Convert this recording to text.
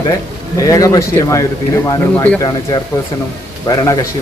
ഏകപക്ഷീയമായ ഒരു തീരുമാനവുമായിട്ടാണ് ചെയർപേഴ്സണും ഭരണകക്ഷിയും.